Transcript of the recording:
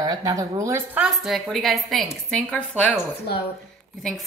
Now the ruler's plastic. What do you guys think? Sink or float? Float. You think